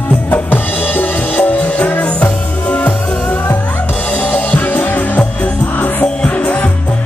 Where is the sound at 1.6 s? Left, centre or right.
Left.